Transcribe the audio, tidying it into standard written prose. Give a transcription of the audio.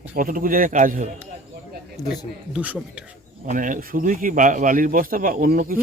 কতটুকু জায়গায় কাজ হবে? 200 মিটার। মানে শুধুই কি বালির বস্তা বা অন্য কিছু?